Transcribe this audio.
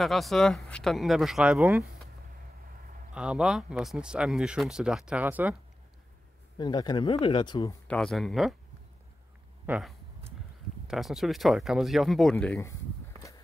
Terrasse stand in der Beschreibung. Aber was nützt einem die schönste Dachterrasse, wenn gar keine Möbel dazu da sind, ne? Ja, das ist natürlich toll. Kann man sich auf den Boden legen.